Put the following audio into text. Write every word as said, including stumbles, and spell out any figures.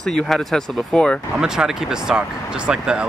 You had a Tesla before. I'm gonna try to keep it stock, just like the L.